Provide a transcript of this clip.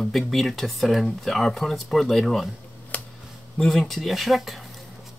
A big beater to threaten our opponent's board later on. Moving to the extra deck.